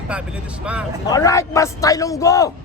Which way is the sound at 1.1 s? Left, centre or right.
Centre.